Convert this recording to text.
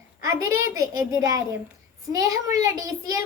അതിരേത് എതിരാര്? സ്നേഹമുള്ള DCL.